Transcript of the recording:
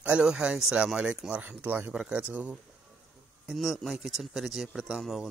Hello, hi, അസ്സലാമു അലൈക്കും വറഹ്മത്തുള്ളാഹി വബറകാതുഹു. ഇന്ന് my kitchen പരിചയപ്പെടുത്താൻ പോകുന്നത്.